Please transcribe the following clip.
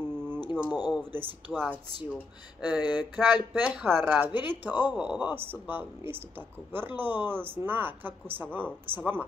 Imamo ovdje situaciju. Kralj pehara, vidite ovo, ova osoba isto tako vrlo zna kako sa vama.